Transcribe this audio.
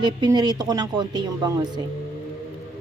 Pinirito ko ng konti yung bangus eh.